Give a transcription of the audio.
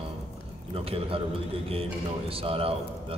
You know, Caleb had a really good game, you know, inside out.